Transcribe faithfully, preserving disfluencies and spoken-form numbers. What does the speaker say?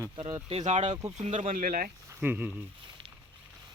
तर ते झाड खूप सुंदर बनलेलं आहे. हम्म, हम्म, हम्म.